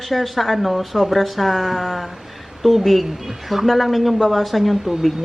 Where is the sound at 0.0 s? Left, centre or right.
Centre.